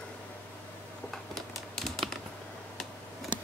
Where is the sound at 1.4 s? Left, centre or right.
Centre.